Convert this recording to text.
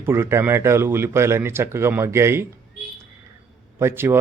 ఇప్పుడు టమాటాలు, ఉల్లిపాయలు అన్నీ చక్కగా మగ్గాయి. పచ్చి.